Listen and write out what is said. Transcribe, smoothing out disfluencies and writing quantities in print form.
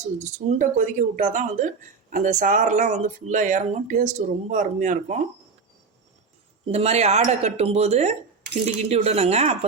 சுண்டை கொதிக்க விட்டால் தான் வந்து அந்த சாரெலாம் வந்து ஃபுல்லாக இறங்கும். டேஸ்ட்டு ரொம்ப அருமையாக இருக்கும். இந்த மாதிரி ஆடை கட்டும்போது கிண்டி கிண்டி விடணுங்க. அப்போ.